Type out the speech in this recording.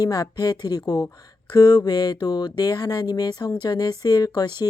앞에 드리고 그 외에도 내 하나님의 성전에 쓰일 것이.